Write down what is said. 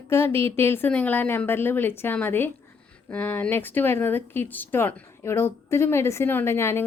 Details നിങ്ങൾ ആ നമ്പറിൽ വിളിച്ചാൽ മതി. നെക്സ്റ്റ് വരുന്നത് കിഡ് സ്റ്റോൺ. ഇവിടെ ഒത്തിരി മെഡിസിനുണ്ട്. ഞാനിങ്ങനെ.